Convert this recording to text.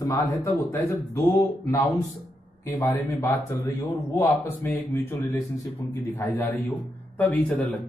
इस्तेमाल है तब होता है जब दो नाउन्स के बारे में बात चल रही हो और वो आपस में एक म्यूचुअल रिलेशनशिप उनकी दिखाई जा रही हो, तब ईच अदर लगता।